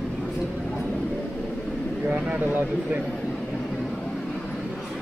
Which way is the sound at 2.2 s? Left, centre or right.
Right.